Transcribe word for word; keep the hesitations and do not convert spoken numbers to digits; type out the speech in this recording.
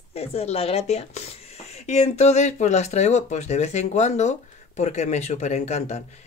Esa es la gracia. Y entonces pues las traigo pues de vez en cuando porque me súper encantan.